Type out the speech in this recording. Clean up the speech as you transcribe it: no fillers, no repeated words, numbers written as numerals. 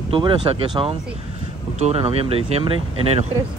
Octubre, o sea que son octubre, noviembre, diciembre, enero. Tres.